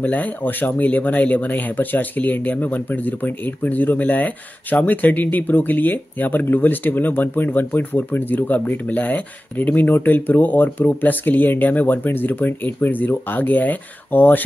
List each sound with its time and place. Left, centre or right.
0.0 s speech: left